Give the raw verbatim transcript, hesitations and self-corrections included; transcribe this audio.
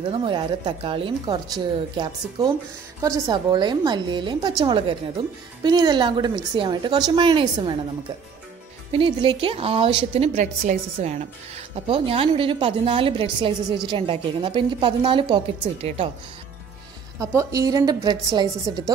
ഒരു അര തക്കാളിയും കുറച്ച് ക്യാപ്സിക്കവും കുറച്ച് സബോളയും മല്ലിയിലയും പച്ചമുളക് അരിഞ്ഞതും, പിന്നെ ഇതെല്ലാം കൂടെ മിക്സ് ചെയ്യാൻ വേണ്ടിയിട്ട് കുറച്ച് മയണൈസും വേണം നമുക്ക്. പിന്നെ ഇതിലേക്ക് ആവശ്യത്തിന് ബ്രെഡ് സ്ലൈസസ് വേണം. അപ്പോൾ ഞാനിവിടെ ഒരു പതിനാല് ബ്രെഡ് സ്ലൈസസ് വെച്ചിട്ട് ഉണ്ടാക്കിയേക്കുന്നത്. അപ്പോൾ എനിക്ക് പതിനാല് പോക്കറ്റ്സ് കിട്ടി കേട്ടോ. അപ്പോൾ ഈ രണ്ട് ബ്രെഡ് സ്ലൈസസ് എടുത്ത്.